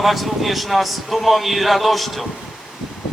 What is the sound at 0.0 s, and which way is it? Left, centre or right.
A man's voice, centre.